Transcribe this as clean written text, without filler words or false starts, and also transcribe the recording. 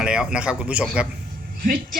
แล้วนะครับคุณผู้ชมครับ